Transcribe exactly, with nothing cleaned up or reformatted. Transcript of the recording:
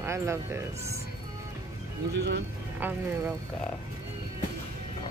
I love this. What's this one? Almond Roca.